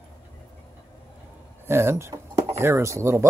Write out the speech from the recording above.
And here is the little